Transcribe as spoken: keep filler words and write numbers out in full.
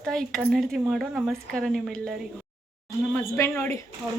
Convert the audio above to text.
ಈ ಕನ್ನಡತಿ ಮಾಡೋ ನಮಸ್ಕಾರ ನಿಮ್ಮೆಲ್ಲರಿಗೂ. ನಮ್ಮ ಹಸ್ಬೆಂಡ್ ನೋಡಿ ಅವ್ರ.